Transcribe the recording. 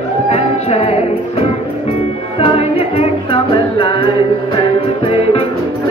And checks. Sign your X on the line, Santa baby.